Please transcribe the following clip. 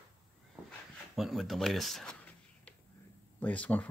Went with the latest one from.